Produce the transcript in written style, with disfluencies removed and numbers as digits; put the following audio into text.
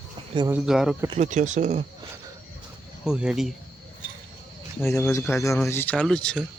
એ બાજુ ગારો કેટલો થયો છે. હું હેડી. એ બાજુ ગાજવાનું હજી ચાલુ જ છે.